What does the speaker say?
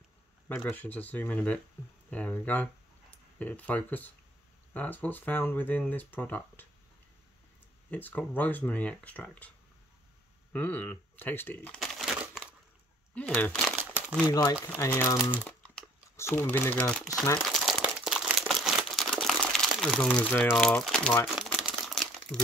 Maybe I should just zoom in a bit. There we go. Bit of focus. That's what's found within this product. It's got rosemary extract. Mmm, tasty. Yeah, we like a salt and vinegar snack, as long as they are like